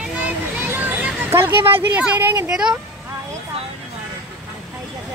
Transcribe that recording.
कल के बाद फिर ऐसे ही रहेंगे, दे दो।